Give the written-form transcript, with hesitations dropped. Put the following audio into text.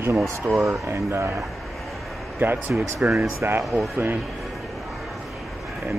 Original store and got to experience that whole thing. And